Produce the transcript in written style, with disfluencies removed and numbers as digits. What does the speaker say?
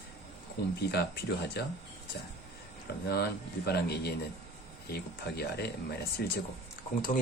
공비가 필요하죠. 자, 그러면 일반항 A에는 A 곱하기 R의 n-1제곱, 공통의.